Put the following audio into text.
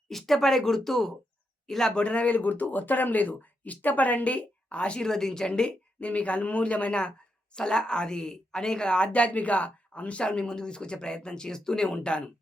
ఇష్టపడే గుర్తు ఇలా బొటనవేలు గుర్తు ఒత్తడం లేదు. ఇష్టపడండి, ఆశీర్వదించండి. నేను మీకు అమూల్యమైన అది అనేక ఆధ్యాత్మిక అంశాలు మీ ముందుకు తీసుకొచ్చే ప్రయత్నం చేస్తూనే ఉంటాను.